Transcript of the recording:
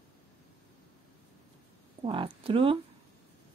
4.